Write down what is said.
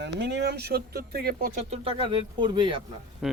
Minimum 70 থেকে 75 টাকা rate পড়বেই আপনার।